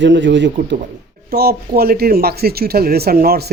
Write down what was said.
জন্য যোগাযোগ করতে পারেন। টপ কোয়ালিটির মাক্সি চুইঠাল রেসার নর।